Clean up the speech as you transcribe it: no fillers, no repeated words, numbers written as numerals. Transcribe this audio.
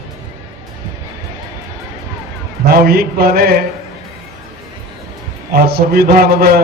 ನಾವು ಈಗ ತಾನೇ ಆ ಸಂವಿಧಾನದ.